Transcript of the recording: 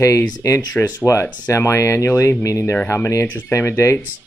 Pays interest what? Semi-annually, meaning there are how many interest payment dates?